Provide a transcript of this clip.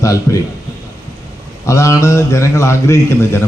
താല്പര്യം. അതാണ് ജനങ്ങൾ ആഗ്രഹിക്കുന്നത്.